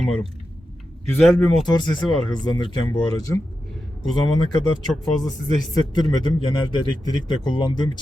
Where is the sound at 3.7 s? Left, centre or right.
Centre.